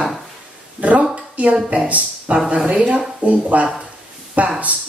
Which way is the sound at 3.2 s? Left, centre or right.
Right.